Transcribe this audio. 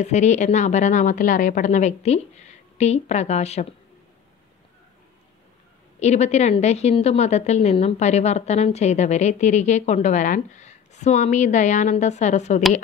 കേസരി എന്ന അപരനാമത്തിൽ അറിയപ്പെടുന്ന വ്യക്തി ടി പ്രകാശം. 22. ഹിന്ദുമതത്തിൽ നിന്നും പരിവർത്തനം ചെയ്തവരെ തിരികെ കൊണ്ടുവരാൻ സ്വാമി ദയാനന്ദ സരസ്വതി.